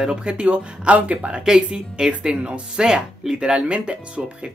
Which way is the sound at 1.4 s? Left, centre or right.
Centre.